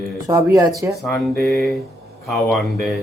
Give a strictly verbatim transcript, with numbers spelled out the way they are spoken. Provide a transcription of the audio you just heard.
সবই আছে। সানডে খাওয়ান ডে।